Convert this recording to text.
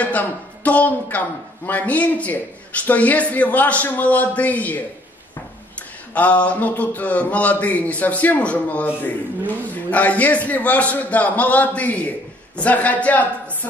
Этом тонком моменте, что если ваши молодые, ну тут молодые не совсем уже молодые, а если ваши, да, молодые захотят.